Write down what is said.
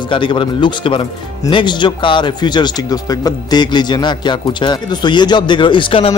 गाड़ी के बारे में, लुक्स के बारे में। नेक्स्ट जो कार है फ्यूचरिस्टिक दोस्तों, एक बार देख लीजिए ना क्या कुछ है दोस्तों। ये जो आप देख रहे हो इसका नाम है।